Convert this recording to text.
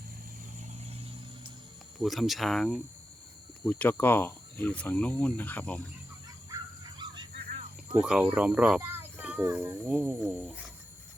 ภูถ้ำช้าง ภูเจ้าก้ออยู่ฝั่งโน้นนะครับผม ภูเขาล้อมรอบ โอ้โห